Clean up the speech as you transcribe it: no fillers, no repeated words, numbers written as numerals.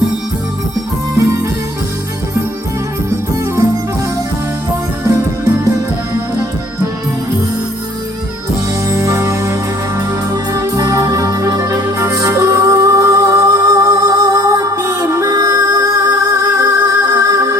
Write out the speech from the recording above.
ชุติมา